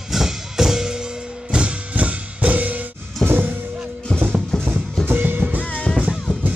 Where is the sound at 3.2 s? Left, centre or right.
Right.